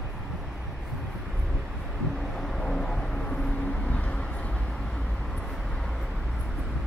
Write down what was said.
(no speech)